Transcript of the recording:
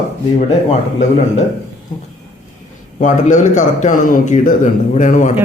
ഇവിടെ water ലെവലുണ്ട്. Water level correct ആണെന്ന് നോക്കിയിട്ട് ഇതുണ്ട്. ഇവിടെയാണ് വാട്ടർ.